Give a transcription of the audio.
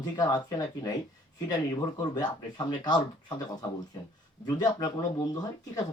অধিকার আছে নাকি নাই সেটা নির্ভর করবে আপনি সামনে কার সাথে কথা বলছেন। যদি আপনার কোনো বন্ধু হয়, ঠিক আছে।